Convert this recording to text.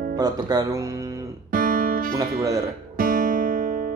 Para tocar una figura de re.